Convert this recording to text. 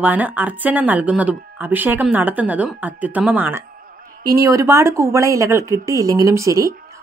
ഭഗവാന് അർച്ചന നൽകുന്നതും അഭിഷേകം നടത്തുന്നതും അത്യുത്തമമാണ്. ഇനി ഒരുപാട് കൂവള ഇലകൾ കിട്ടിയില്ലെങ്കിലും ശരി,